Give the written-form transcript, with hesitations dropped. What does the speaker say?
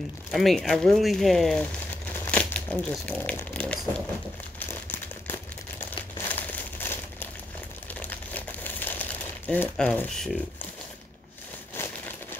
I mean, I really have. I'm just going to open this up. And, oh, shoot.